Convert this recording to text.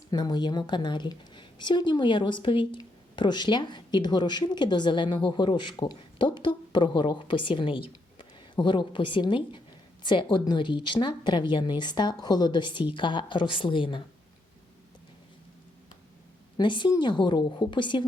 На моєму каналі. Сьогодні моя розповідь про шлях від горошинки до зеленого горошку, тобто про горох посівний. Горох посівний – це однорічна трав'яниста холодостійка рослина. Насіння гороху посівного.